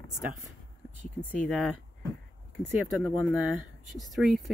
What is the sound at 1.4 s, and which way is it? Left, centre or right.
Speech, centre.